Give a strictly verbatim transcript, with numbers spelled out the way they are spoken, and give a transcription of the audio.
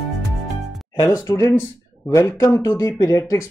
Hello students, welcome to the Pediatrics.